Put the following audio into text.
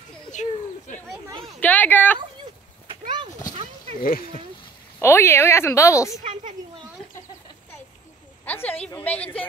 Good girl. Yeah. Oh yeah, we got some bubbles. How many times have you went on? That's not even made it.